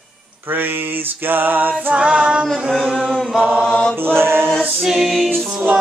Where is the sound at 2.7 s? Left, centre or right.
Centre.